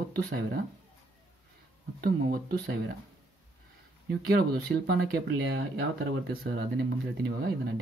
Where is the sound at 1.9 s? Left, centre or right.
Right.